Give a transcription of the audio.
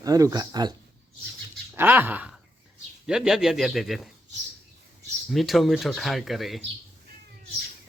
અરુ ખા હાલ. આ હા, યદ યદ યદ યદ યદ, મીઠો મીઠો ખાય કરે.